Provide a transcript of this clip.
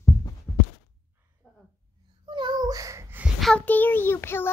Oh no! How dare you, Pillow?